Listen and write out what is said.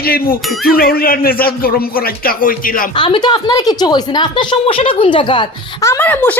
সোনাউল্লার মেজাজ গরম করাইতা কইছিলাম। আমি তো আপনারে কিচ্ছু কইছি না, আপনার সমস্যাটা কোন জায়গাত? আমার আম্মুর।